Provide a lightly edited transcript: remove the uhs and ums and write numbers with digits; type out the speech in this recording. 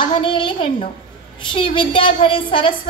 ಸಾಧನೆಯಲ್ಲಿ ಹೆಣ್ಣು ಶ್ರೀ ವಿದ್ಯಾಧರಿ ಸರಸ್ವತಿ.